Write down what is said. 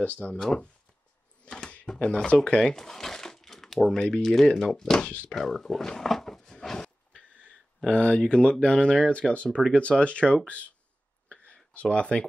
Best I know. And that's okay. Or maybe it is. Nope, that's just the power cord. You can look down in there. It's got some pretty good sized chokes. So I think